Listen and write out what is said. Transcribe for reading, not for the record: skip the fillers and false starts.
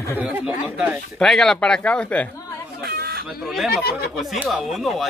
No, no está este. Tráigala para acá usted. No, no hay problema, porque pues sí, va uno.